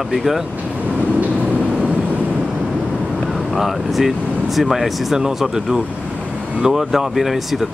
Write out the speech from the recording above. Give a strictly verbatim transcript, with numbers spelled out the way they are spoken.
Bigger. Uh, see, see, my assistant knows what to do. Lower down a bit, let me see the